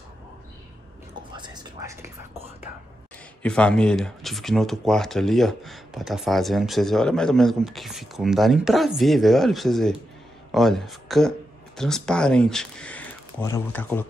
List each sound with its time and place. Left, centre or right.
1.3 s speech: centre
3.4 s speech: centre